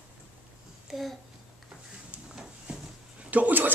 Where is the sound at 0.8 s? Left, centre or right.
Centre.